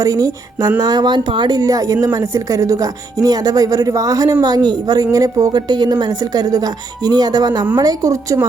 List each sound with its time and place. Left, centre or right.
0.0 s speech: right
0.8 s speech: right
1.5 s speech: right